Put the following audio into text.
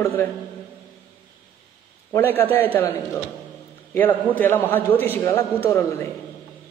ನೋಡಿದ್ರೆ ಒಳ್ಳೆ ಕತೆ ಆಯ್ತಲ್ಲ ನಿಮ್ಮದು. ಎಲ್ಲ ಕೂತು ಎಲ್ಲ ಮಹಾ ಜ್ಯೋತಿಷಿಗಳೆಲ್ಲ ಕೂತವರಲ್ಲಿ.